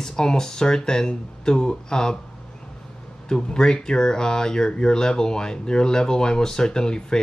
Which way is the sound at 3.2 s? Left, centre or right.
Centre.